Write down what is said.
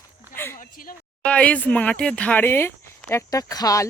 Guys, মাঠের ধারে একটা খাল।